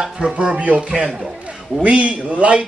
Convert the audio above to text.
Proverbial candle. We light